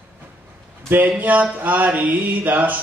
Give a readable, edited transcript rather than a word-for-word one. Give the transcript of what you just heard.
Beñat ari da.